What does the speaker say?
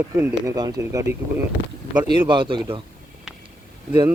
ഉണ്ട്, ഞാൻ കാണിച്ചു തരാം. അടിക്ക് ഈ ഒരു ഭാഗത്തൊക്കെ കേട്ടോ. ഇത്.